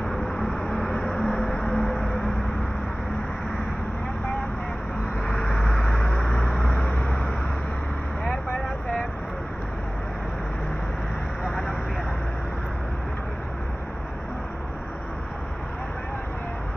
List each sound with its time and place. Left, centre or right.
0.0 s vehicle: centre
0.8 s a sound: centre
5.2 s vehicle: left
6.1 s vehicle: centre
6.6 s vehicle: left